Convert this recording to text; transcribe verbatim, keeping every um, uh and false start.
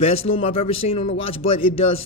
Best lume I've ever seen on the watch, but it does.